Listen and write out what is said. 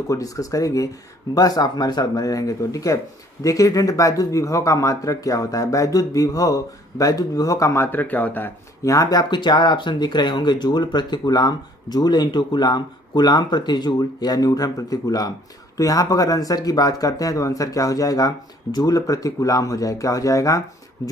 को डिस्कस करेंगे, बस आप हमारे साथ बने रहेंगे तो ठीक है। देखिए स्टूडेंट, वैद्युत विभव का मात्रक क्या होता है? वैद्युत विभव का मात्रक क्या होता है? यहाँ पे आपके चार ऑप्शन दिख रहे होंगे, जूल प्रति coulomb, joule into coulomb, coulomb प्रति जूल या न्यूटन प्रति कूलाम। तो यहाँ पर अगर आंसर की बात करते हैं तो आंसर क्या हो जाएगा? जूल प्रति कूलाम हो जाएगा। क्या हो जाएगा?